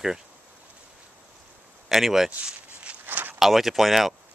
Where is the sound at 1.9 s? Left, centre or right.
Centre.